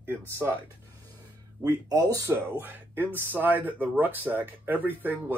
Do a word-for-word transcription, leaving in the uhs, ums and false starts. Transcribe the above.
inside. We also, inside the rucksack, everything was